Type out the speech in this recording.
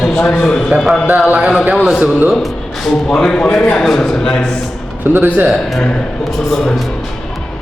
পেপারটা লাগানো কেমন হয়েছে বন্ধু? খুব অনেক অনেক সুন্দর হয়েছে, নাইস। সুন্দর হয়েছে? হ্যাঁ, খুব সুন্দর হয়েছে।